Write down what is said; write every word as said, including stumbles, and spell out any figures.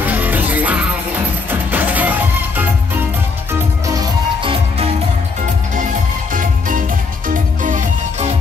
Visualize it.